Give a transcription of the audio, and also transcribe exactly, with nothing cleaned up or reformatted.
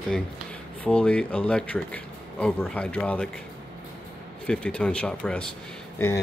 Thing, fully electric over hydraulic fifty ton shop press. And